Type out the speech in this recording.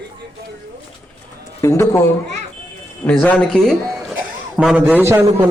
ఎందుకు? నిజానికి మన దేశానికి.